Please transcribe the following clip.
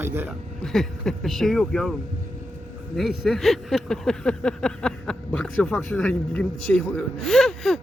Ya. Bir şey yok yavrum. Neyse. Bak sokak sözler gibi dilim şey oluyor.